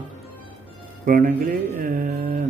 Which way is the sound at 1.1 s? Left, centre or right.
Right.